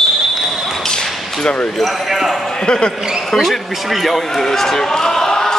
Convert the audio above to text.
She's not very good. We should be yelling to this too.